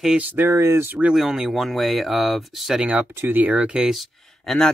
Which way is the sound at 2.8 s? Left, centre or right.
Centre.